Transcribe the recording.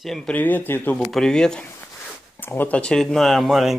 Всем привет, ютубу привет. Вот очередная маленькая.